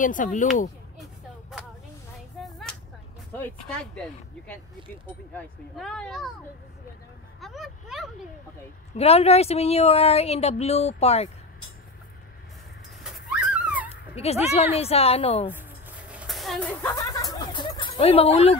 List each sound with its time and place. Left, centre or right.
0.0 s speech: left
2.4 s whip: centre
3.3 s speech: centre
7.3 s speech: centre
8.9 s a woman's voice: left
13.0 s dog: centre
14.1 s a woman's voice: left
15.5 s a sound: centre; by 18.6 s left